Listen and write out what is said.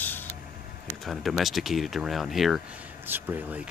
They're kind of domesticated around here at Spray Lake.